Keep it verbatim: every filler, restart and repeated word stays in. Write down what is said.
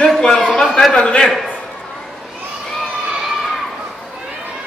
شكوى لو سمحت هات بالونات.